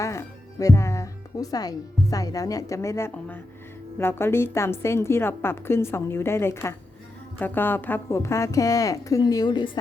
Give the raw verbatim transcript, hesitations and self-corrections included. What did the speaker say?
เวลาผู้ใส่ใส่แล้วเนี่ยจะไม่แลบออกมา เราก็รีดตามเส้นที่เราปรับขึ้น สอง นิ้วได้เลยค่ะ แล้วก็พับหัวผ้าแค่ครึ่งนิ้วหรือ